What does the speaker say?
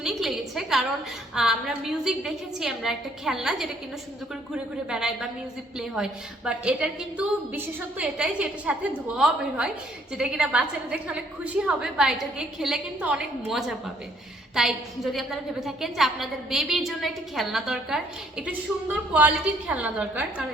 Unique লেগেছে, কারণ আমরা মিউজিক দেখেছি, আমরা একটা খেলনা যেটা কিনা সুন্দর করে ঘুরে ঘুরে বেড়ায় বা মিউজিক প্লে হয়, বাট এটার কিন্তু বিশেষত্ব এটাই যে এটার সাথে ধোঁয়া বের হয়, যেটা কিনা বাচ্চারা দেখে অনেক খুশি হবে বা এটা দিয়ে খেলে কিন্তু অনেক মজা পাবে। তাই যদি আপনারা ভেবে থাকেন যে আপনাদের বেবির জন্য একটি খেলনা দরকার, একটু সুন্দর কোয়ালিটির খেলনা দরকার, কারণ